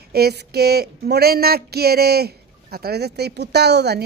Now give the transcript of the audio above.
Es que Morena quiere, a través de este diputado, Daniel